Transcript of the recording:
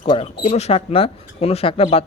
করা, কোনো শাক না, কোনো শাক না।